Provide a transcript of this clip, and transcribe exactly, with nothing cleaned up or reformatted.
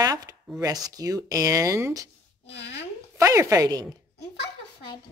Rescue, and And firefighting. And firefighting.